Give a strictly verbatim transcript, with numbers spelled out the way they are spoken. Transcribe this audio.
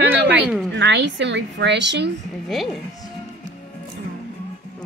Kind of like nice and refreshing. It is.